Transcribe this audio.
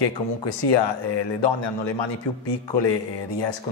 Comunque sia le donne hanno le mani più piccole e riescono